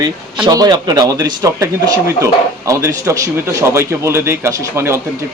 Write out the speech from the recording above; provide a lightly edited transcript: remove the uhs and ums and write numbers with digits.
সবাই আপনারা, আমাদের স্টকটা কিন্তু সীমিত, আমাদের স্টক সীমিত, সবাইকে বলে দেই কাশিস মানে অথেন্টিক।